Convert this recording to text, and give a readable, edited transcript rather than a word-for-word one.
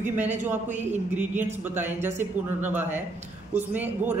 क्योंकि मैंने जो आपको ये इंग्रेडिएंट्स बताए, जैसे पुनर्नवा है, उसमें वो